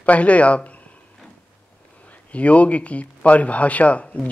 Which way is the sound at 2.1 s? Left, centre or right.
Left.